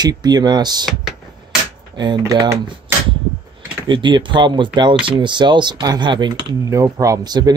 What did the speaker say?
Cheap BMS, and it'd be a problem with balancing the cells. I'm having no problems. I've been